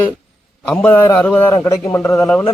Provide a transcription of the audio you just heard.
50,000 60,000 கிடைக்கும்ன்றது அளவில்.